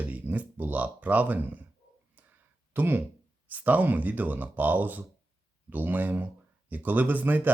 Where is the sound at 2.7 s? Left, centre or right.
Right.